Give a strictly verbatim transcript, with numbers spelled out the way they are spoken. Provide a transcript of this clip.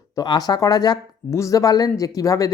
তো আশা করা যাক বুঝতে পারলেন যে কীভাবে।